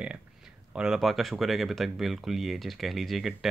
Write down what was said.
हैं। और अल्लाह पाक का शुक्र है कि अभी तक बिल्कुल ये चीज़ कह लीजिए कि।